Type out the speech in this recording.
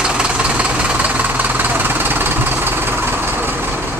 (no speech)